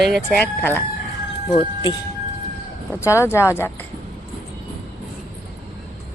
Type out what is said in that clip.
হয়ে গেছে এক থালা ভর্তি। তো চলো যাওয়া যাক।